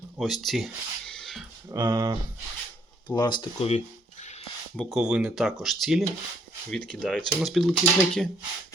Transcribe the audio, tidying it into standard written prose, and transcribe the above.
Ось ці пластикові боковини також цілі. Відкидаються у нас підлокітники.